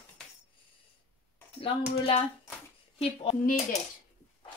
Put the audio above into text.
Long ruler, hip needed.